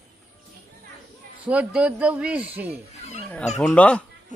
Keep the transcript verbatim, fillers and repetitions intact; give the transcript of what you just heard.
চোদ্দ তো বেশি। আর পনেরো?